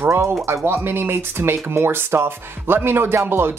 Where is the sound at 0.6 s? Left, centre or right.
Right.